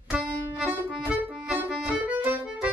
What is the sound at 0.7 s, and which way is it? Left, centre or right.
Accordion, right.